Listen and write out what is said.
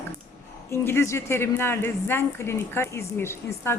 İngilizce terimlerle Zen Klinika İzmir. Instagram.